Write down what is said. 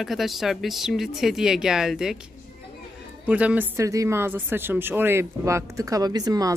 Arkadaşlar biz şimdi Teddy'ye geldik. Burada Mr. D mağazası açılmış. Oraya bir baktık ama bizim mağaza.